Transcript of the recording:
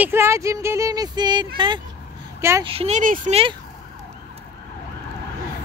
İkracığım gelir misin? Heh. Gel, şu ne resmi?